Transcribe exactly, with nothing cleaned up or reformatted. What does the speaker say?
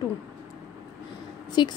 two. Six.